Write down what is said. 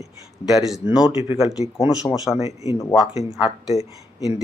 There is no difficulty, কোনো সমস্যা নেই, ইন ওয়াকিং, হাঁটতে, ইন।